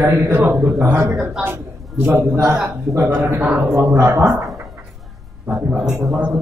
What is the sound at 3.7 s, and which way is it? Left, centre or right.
Speech, right.